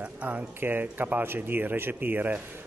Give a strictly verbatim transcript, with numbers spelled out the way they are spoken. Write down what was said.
Anche capace di recepire.